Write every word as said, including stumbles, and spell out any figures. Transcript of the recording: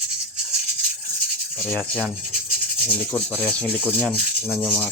Parehas yan. Yung likod, parehas yung likod niyan. Tingnan nyo mga.